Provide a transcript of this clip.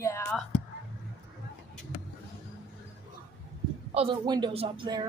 Yeah. Oh, the windows up there.